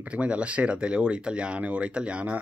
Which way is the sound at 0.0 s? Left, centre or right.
Centre.